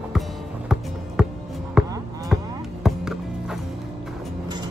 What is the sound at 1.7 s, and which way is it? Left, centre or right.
Basketball bounce, centre.